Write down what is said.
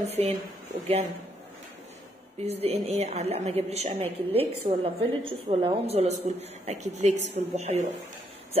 فين؟ في أوغندا. Used in إيه؟ لا، ما جابليش أماكن. Lakes ولا villages ولا homes ولا school؟ أكيد lakes، في البحيرات. The.